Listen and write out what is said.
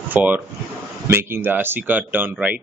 For making the RC car turn right.